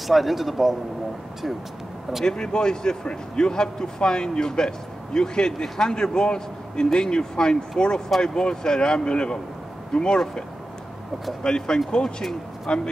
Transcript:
Slide into the ball a little more, too. Every ball is different. You have to find your best. You hit the 100 balls, and then you find 4 or 5 balls that are unbelievable. Do more of it. Okay. But if I'm coaching, I'm